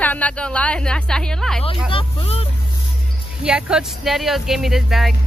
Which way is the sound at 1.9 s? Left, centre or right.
Left.